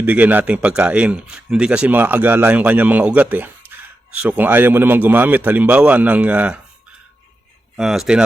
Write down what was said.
Ibibigay nating pagkain. Hindi kasi makakagala yung kanyang mga ugat eh. So kung ayaw mo naman gumamit halimbawa ng